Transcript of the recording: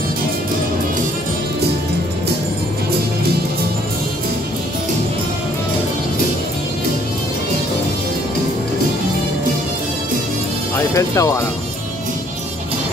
Eiffel Tower.